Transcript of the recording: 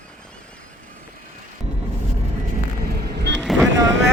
હાલો, હવે.